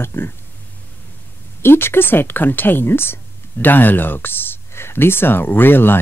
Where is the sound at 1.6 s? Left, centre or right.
Left.